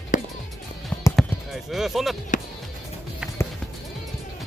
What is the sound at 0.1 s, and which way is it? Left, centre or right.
Music, left.